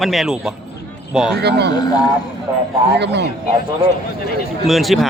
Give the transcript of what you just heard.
มันแม่ลูกบ่ บ่ พี่กับน้อง พี่กับน้อง 15,000